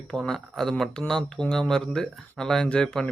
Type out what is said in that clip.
போனேன். அது மட்டும்தான் தூங்காமல் இருந்து நல்லா என்ஜாய் பண்ணி.